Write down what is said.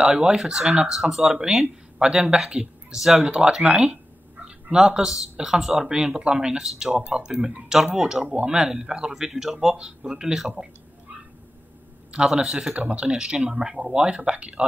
I y في 90 ناقص 45، بعدين بحكي الزاوية اللي طلعت معي ناقص ال 45، بيطلع معي نفس الجواب هذا بالملي. جربوه جربوه، أمان اللي بيحضر الفيديو جربه يرد لي خبر. هذا نفس الفكرة، معطيني 20 مع محور y، فبحكي.